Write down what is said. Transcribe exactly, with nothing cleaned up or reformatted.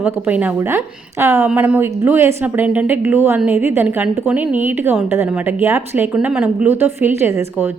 అవ్వకపోయినా కూడా మనము గ్లూ వేసినప్పుడు ఏంటంటే గ్లూ అనేది దానికి అంటుకొని నీట్గా ఉంటుంది అనమాట. గ్యాప్స్ లేకుండా మనం గ్లూతో ఫిల్ చేసేసుకోవచ్చు.